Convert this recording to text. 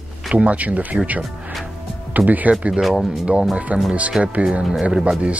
Too much in the future. To be happy that all my family is happy and everybody is.